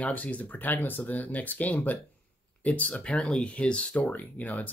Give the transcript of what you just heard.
Obviously, he's the protagonist of the next game, but it's apparently his story. You know, it's